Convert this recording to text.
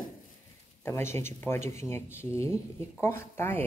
Então, a gente pode vir aqui e cortar